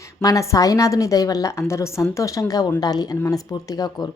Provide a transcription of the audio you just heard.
మన సాయినాథుని దయ వల్ల అందరూ సంతోషంగా ఉండాలి అని మనస్ఫూర్తిగా కోరుకుంటున్నాను.